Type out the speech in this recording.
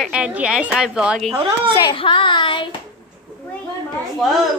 And yes, I'm vlogging. Hold on. Say hi. Slow.